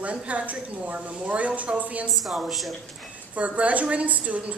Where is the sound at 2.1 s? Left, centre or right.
Centre.